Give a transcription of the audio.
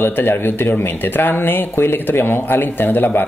Dettagliarvi ulteriormente, tranne quelle che troviamo all'interno della barra.